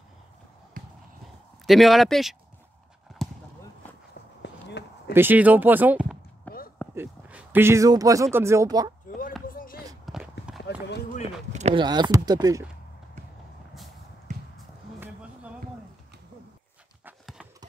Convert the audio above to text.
T'es meilleur à la pêche? Pêcher les zéro poisson. Pêcher zéro poisson comme zéro point. Tu veux voir les poissons que j'ai? Ah, tu vas m'en rigoler là. J'ai rien à foutre de ta pêche. Les poissons, ça va pas.